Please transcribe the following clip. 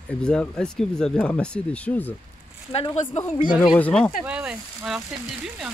Est-ce que vous avez ramassé des choses? Malheureusement, oui. Malheureusement. Ouais. Alors c'est le début, mais on